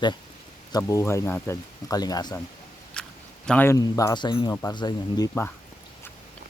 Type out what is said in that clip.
Sa buhay natin, ang kalingasan. Sa ngayon, baka sa inyo, para sa inyo, hindi pa.